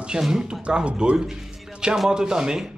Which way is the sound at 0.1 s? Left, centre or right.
Centre.